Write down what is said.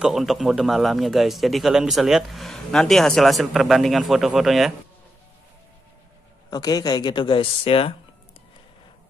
Untuk mode malamnya guys. Jadi kalian bisa lihat nanti hasil-hasil perbandingan foto-fotonya. Oke, kayak gitu guys ya.